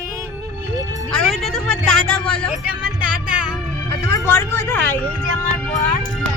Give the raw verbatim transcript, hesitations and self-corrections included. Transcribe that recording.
আর ওইটা তোমার দাদা বলো। এটা আমার দাদা। আর তোমার বর কোথায়? এই যে আমার বর।